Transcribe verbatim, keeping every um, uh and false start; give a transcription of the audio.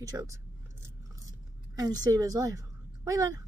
He chokes. And save his life. Waylon.